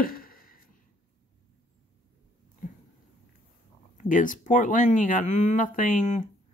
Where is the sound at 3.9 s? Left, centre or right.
Left.